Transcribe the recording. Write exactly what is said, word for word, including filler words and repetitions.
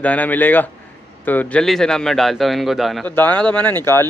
दाना मिलेगा। तो जल्दी से ना मैं डालता हूँ इनको दाना। तो दाना तो मैंने निकाल।